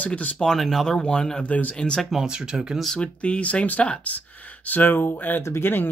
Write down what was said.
Get to spawn another one of those insect monster tokens with the same stats. So at the beginning,